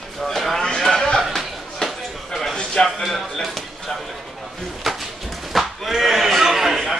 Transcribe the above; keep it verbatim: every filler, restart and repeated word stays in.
Just jab the left, jab the left.